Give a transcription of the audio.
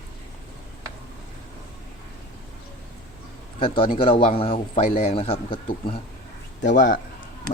ขั้นตอนนี้ก็ระวังนะครับไฟแรงนะครับมันกระตุกนะครับแต่ว่า